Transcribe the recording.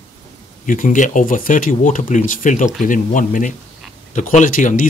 You can get over 30 water balloons filled up within 1 minute. The quality on these